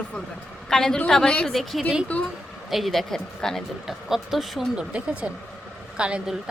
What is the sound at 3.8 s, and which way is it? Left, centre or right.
Speech, centre.